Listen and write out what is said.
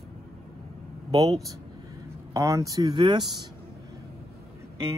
Bolt onto this.